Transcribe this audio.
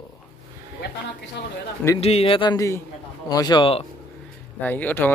Wetan akeh salon wetan. Ndi wetan ndi? Mosok. Nah, iki udah.